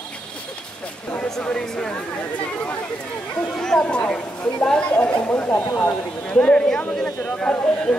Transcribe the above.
खुशी का भाव, उल्लास और उमंग का भाव दिलों में हर एक।